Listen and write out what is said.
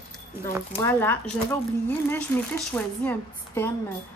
Donc voilà, j'avais oublié, mais je m'étais choisi un petit thème.